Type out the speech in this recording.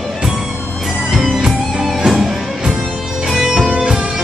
(no speech)